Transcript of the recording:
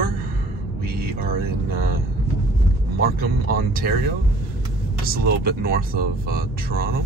We are in Markham, Ontario, just a little bit north of Toronto.